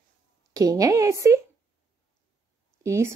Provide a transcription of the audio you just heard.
Quem é esse? Isso.